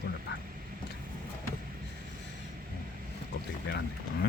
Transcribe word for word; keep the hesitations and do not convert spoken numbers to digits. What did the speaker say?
꿀팥. 껍데기 빼놨네. 응?